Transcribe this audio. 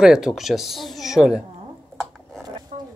Buraya sokacağız. Şöyle.